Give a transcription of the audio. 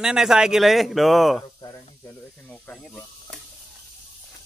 Nenek saiki le, lho. Barang iki jaluke sing akeh.